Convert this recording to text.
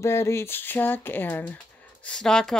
Bit each check and stock